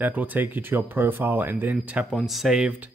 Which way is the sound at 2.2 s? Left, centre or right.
Centre.